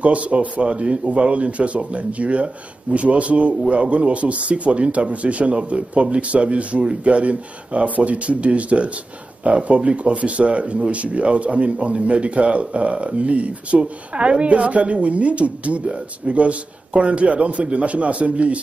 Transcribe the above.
Because of the overall interest of Nigeria, we are going to also seek for the interpretation of the public service rule regarding 42 days that public officer, should be out, I mean, on the medical leave. So basically, we need to do that because currently I don't think the National Assembly is